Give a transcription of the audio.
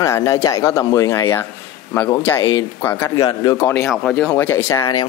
Là nơi chạy có tầm 10 ngày à, mà cũng chạy khoảng cách gần đưa con đi học thôi chứ không có chạy xa anh em.